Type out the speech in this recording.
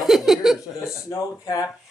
The snow-capped.